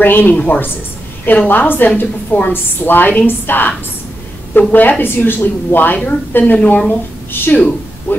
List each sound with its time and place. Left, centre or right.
0.0 s a woman's voice: left
4.7 s a woman's voice: left